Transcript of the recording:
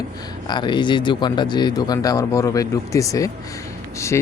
আর এই যে দোকানটা আমার বড় ভাই ঢুকতেছে, সেই।